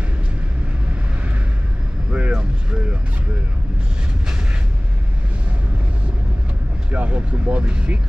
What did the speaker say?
Vamos, vamos, vamos. Aqui é a rua que o Bob fica.